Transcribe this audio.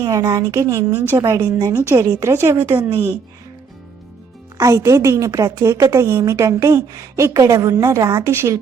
చేయడానికి నిర్మించబడిందని చరిత్ర చెబుతుంది. అయితే దీని ప్రత్యేకత ఏమిటంటే ఇక్కడ ఉన్న రాతి శిల్ప.